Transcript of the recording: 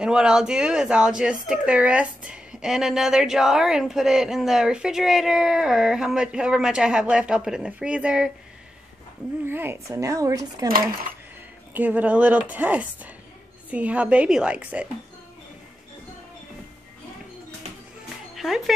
And what I'll do is I'll just stick the rest in another jar and put it in the refrigerator, or however much I have left, I'll put it in the freezer. All right, so now we're just gonna give it a little test, see how baby likes it. Hi,